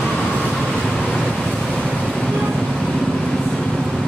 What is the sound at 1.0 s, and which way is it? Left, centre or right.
Vehicle, left.